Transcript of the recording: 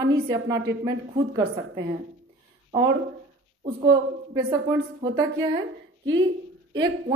से अपना ट्रीटमेंट खुद कर सकते हैं। और उसको प्रेशर पॉइंट्स होता क्या है कि एक।